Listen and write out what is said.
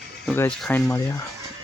તો ગાઈઝ, ખાઈને મળ્યા.